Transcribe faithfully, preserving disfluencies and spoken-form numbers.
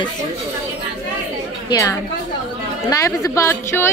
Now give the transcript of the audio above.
Yeah. Life is about choice.